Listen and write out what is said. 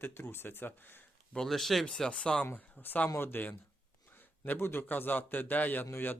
Трусяться, бо лишився сам, сам один. Не буду казати, де я, ну я.